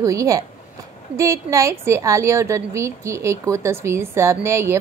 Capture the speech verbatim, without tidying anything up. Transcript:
हुई है। Date night से आलिया और रणवीर की एक और तस्वीर सामने आई है।